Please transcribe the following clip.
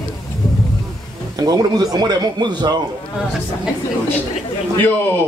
Ngɔ nwolɛ mo deɛ mo zisa o. Yoo.